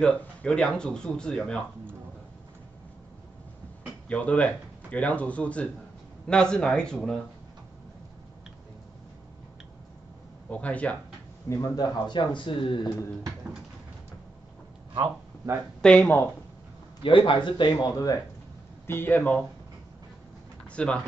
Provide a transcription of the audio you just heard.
个有两组数字，有没有？有，对不对？有两组数字，那是哪一组呢？我看一下，你们的好像是，好，来 demo，有一排是 demo，对不对？DMO 是吗？